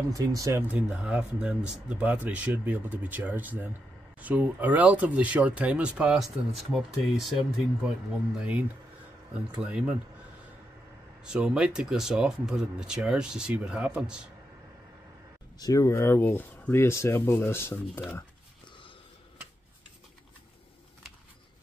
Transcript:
17, 17 and a half, and then the battery should be able to be charged then. So a relatively short time has passed and it's come up to 17.19 and climbing. So I might take this off and put it in the charge to see what happens. So here we are, we'll reassemble this and